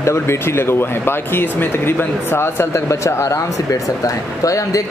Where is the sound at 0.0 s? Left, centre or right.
Left.